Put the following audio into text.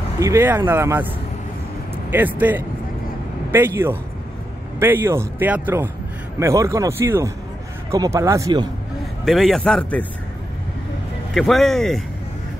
Y vean nada más este bello, bello teatro, mejor conocido como Palacio de Bellas Artes, que fue